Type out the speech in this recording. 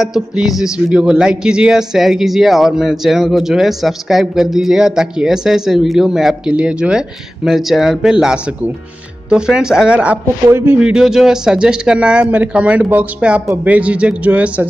तो प्लीज़ इस वीडियो को लाइक कीजिएगा, शेयर कीजिएगा और मेरे चैनल को जो है सब्सक्राइब कर दीजिएगा, ताकि ऐसे ऐसे वीडियो मैं आपके लिए जो है मेरे चैनल पे ला सकूँ। तो फ्रेंड्स, अगर आपको कोई भी वीडियो जो है सजेस्ट करना है, मेरे कमेंट बॉक्स पे आप बेझिझक जो है।